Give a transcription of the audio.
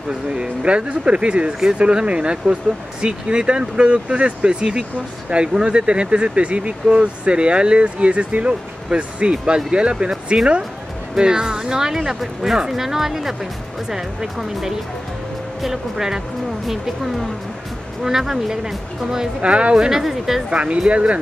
Pues en grandes superficies, es que solo se me viene al costo. Si necesitan productos específicos, algunos detergentes específicos, cereales y ese estilo, pues sí, valdría la pena. Si no, pues no, no vale la pena. Pues, no. Si no, no vale la pena. O sea, recomendaría que lo comprara como gente con una familia grande. Como dice que tú necesitas familias grandes.